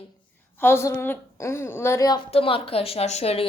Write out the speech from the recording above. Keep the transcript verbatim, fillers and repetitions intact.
Hazırlıkları yaptım arkadaşlar. Şöyle.